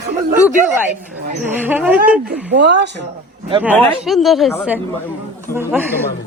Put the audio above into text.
To be wife. সুন্দর হয়েছে।